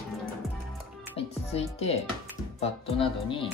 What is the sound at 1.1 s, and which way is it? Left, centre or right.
Music, centre.